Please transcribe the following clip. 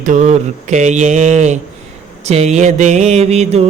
துர்க்கையே ஜெய தேவி.